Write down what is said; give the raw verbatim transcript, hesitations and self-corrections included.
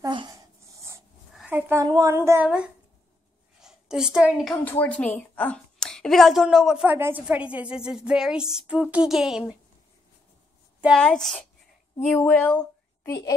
Uh, I found one of them. They're starting to come towards me. Uh, if you guys don't know what Five Nights at Freddy's is, it's a very spooky game that you will be